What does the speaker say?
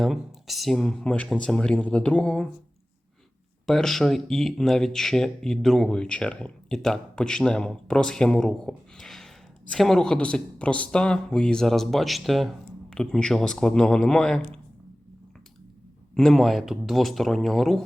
Всім мешканцям Грінвуда другого, першої і навіть ще і другої черги. І так, почнемо про схему руху. Схема руху досить проста, ви її зараз бачите, тут нічого складного немає. Немає тут двостороннього руху.